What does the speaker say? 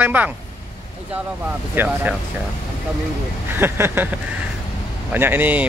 Palembang? Insya Allah Pak, siap, siap, siap. Minggu. Banyak ini.